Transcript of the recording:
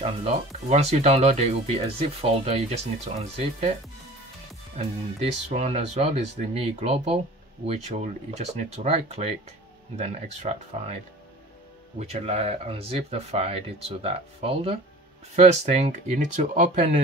Unlock. Once you download it, it will be a zip folder. You just need to unzip it. And this one as well is the MiGlobal, which you just need to right click and then extract file, which will unzip the file into that folder. First thing, you need to open